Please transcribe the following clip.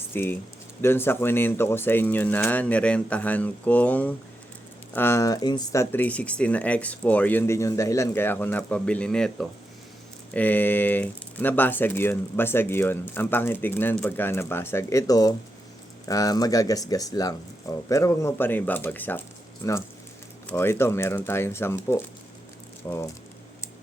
Doon sa kwento ko sa inyo na nirentahan kong Insta360 na X4, yun din yung dahilan kaya ako napabili nito. Eh, nabasag yun, basag yun. Ang pangit tignan pagka nabasag. Ito, magagasgas lang. Oh, pero wag mo pa rin ibabagsak, no? Oh, ito, meron tayong 10. Oh.